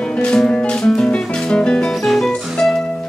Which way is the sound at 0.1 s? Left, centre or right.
Centre.